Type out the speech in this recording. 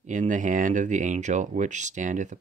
in the hand of the angel which standeth